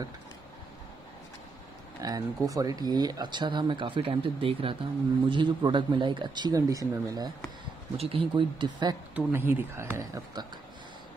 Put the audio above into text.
And go for it. ये अच्छा था, मैं काफ़ी टाइम से देख रहा था। मुझे जो प्रोडक्ट मिला एक अच्छी कंडीशन में मिला है, मुझे कहीं कोई डिफेक्ट तो नहीं दिखा है अब तक।